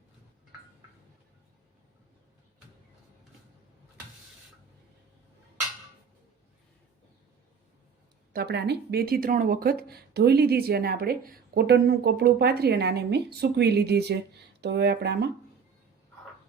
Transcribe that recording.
તો આપણે આને 2થી 3 વખત ધોઈ લીધી છે અને આપણે કોટનનું કપડું પાથરી અને આને મેં સૂકવી લીધી છે. તો હવે આપણે આમાં